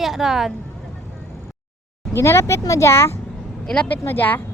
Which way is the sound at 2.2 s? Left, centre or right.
Left.